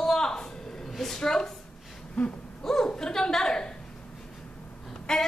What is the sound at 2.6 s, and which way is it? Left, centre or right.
A woman's voice, centre.